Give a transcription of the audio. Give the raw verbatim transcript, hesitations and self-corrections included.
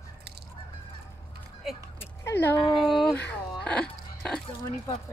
Hello. So many.